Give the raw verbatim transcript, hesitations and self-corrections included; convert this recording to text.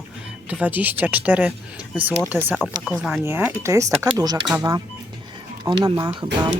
dwadzieścia cztery złote za opakowanie i to jest taka duża kawa. Ona ma chyba